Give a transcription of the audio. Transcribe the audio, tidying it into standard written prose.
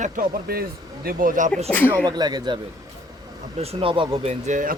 একটা offer price দেবো যে আপনার শুনে অবাক লাগে যাবে, আপনি শুনে অবাক হবেন যে।